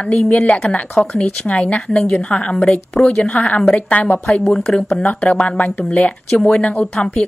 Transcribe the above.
នេះមានលក្ខណៈខុសគ្នាឆ្ងាយណាស់នឹងយន្តហោះអាមេរិក ព្រោះយន្តហោះអាមេរិកតែ24គ្រឿងប៉ុណ្ណោះត្រូវបានបាញ់ទម្លាក់ជាមួយនឹងឧទ្ធម្ភាគ។